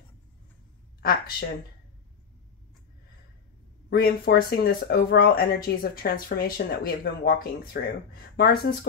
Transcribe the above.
Action. Reinforcing this overall energies of transformation that we have been walking through. Mars in